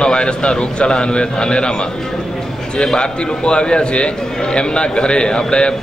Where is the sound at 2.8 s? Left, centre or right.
Left.